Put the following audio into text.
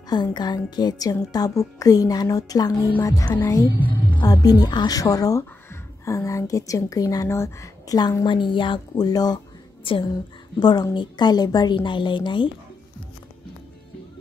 Hwnkha hwnkhe chwng tabuk kwinano tlangwi ma thanai bini asoro. Hwnkha hwnkhe chwng kwinano tlangmani yak ulo chwng borokni kailaibari nailainai.